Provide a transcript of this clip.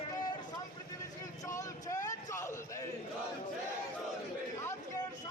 সম্প্রীতি মিছিল চলছে, চলবে। আজকের।